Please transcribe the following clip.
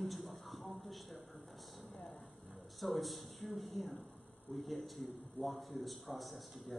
To accomplish their purpose. So it's through him we get to walk through this process together.